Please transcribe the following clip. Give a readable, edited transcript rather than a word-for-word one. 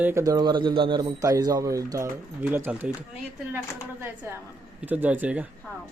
का दळवराजला जाणार मग ताई जा विला चालतं इथं? नाही, इथे डॉक्टरकडे जायचं आहे आम्हाला. इथंच जायचं आहे का? हा.